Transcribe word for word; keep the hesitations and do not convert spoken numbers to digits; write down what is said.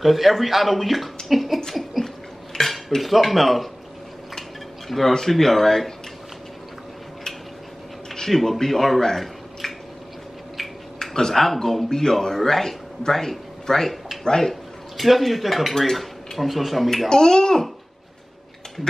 Because every other week, it's something else. Girl, she'll be alright. She will be alright. Cause I'm gonna be alright. Right, right, right. She doesn't need to take a break from social media. Ooh!